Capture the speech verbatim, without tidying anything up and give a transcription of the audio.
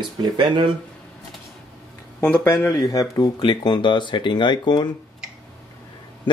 Display panel. On the panel you have to click on the setting icon.